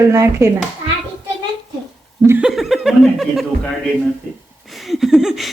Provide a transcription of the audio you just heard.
નાખીને. કાળી તો નથી. કોને કીધું કાઢી નથી?